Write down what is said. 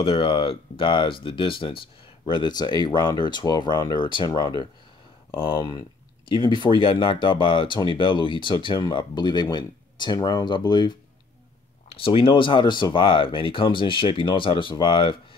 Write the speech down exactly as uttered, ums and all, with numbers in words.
Other uh, guys the distance, whether it's an eight rounder, twelve rounder, or ten rounder. Um, even before he got knocked out by Tony Bellew, he took him, I believe they went ten rounds, I believe. So he knows how to survive, man. He comes in shape. He knows how to survive.